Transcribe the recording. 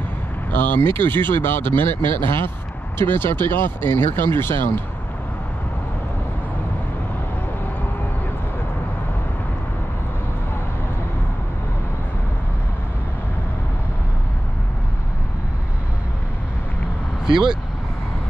MECO is usually about a minute, minute and a half, 2 minutes after takeoff, and here comes your sound. Feel it?